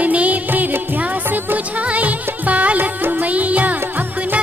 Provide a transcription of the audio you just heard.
ने फिर प्यास बुझाई, बाल तू मैया अपना।